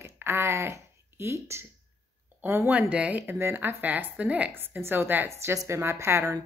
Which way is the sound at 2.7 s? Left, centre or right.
Centre.